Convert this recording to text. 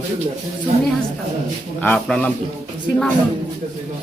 সুমি হাসদা। আর আপনার নাম কি? সীমা মুর্মু।